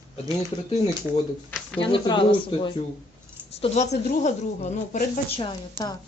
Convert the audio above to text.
Адміністративний кодекс, Я не брала 122 з собою. статтю. 122 друга, ну, передбачає, так.